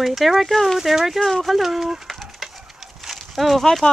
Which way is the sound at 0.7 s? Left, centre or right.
Centre.